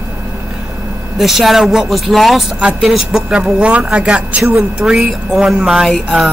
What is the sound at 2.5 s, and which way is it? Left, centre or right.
Speech, centre.